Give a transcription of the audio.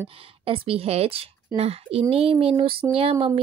SPH. Nah, ini minusnya.